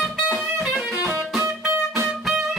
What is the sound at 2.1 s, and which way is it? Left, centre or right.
Music, centre.